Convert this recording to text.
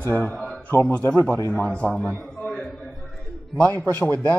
To almost everybody in my environment. My impression with that